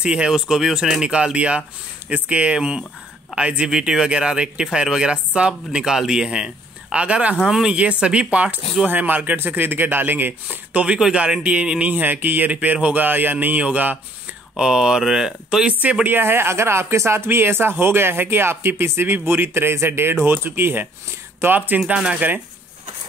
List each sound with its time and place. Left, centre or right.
0.0 s a man's voice: centre
7.7 s a man's voice: right
10.7 s a man's voice: right
11.9 s speech: right
14.6 s speech: centre
15.8 s a man's voice: right
16.1 s speech: right
21.9 s a man's voice: right